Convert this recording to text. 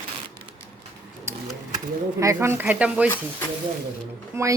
এখন খাইতাম বইছি।